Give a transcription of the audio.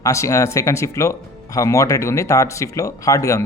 Second షిఫ్ట్లో మోడరేట్గా ఉంది, third షిఫ్ట్లో హార్డ్గా ఉంది.